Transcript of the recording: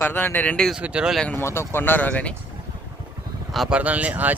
పరదాన్ని రెండుకి తీసుకొచ్చారో లేకుంటే మొత్తం కొన్నారో కానీ ఆ పరదాలని ఆ.